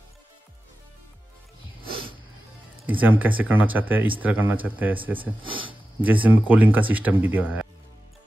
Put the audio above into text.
इसे हम कैसे करना चाहते हैं, इस तरह करना चाहते हैं, ऐसे ऐसे। जैसे में कॉलिंग का सिस्टम भी दिया है।